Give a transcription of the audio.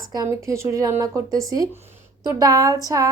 আজকে আমি খিচুড়ি রান্না করতেছি। তো ডাল, শাক।